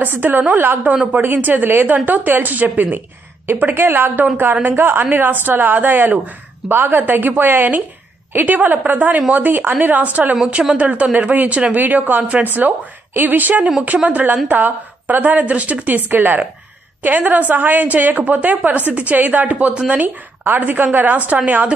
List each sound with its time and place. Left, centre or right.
0.0 s a woman's voice: right
20.0 s speech: right